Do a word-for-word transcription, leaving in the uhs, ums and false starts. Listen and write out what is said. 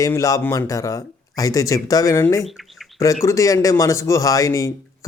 ఏమి లాభం అంటారా? అయితే చెప్తా వినండి. ప్రకృతి అంటే మనసుకు హాయిని.